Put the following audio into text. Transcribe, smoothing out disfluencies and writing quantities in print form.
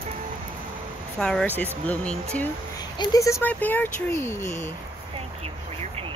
Flowers is blooming too. And this is my pear tree. Thank you for your patience.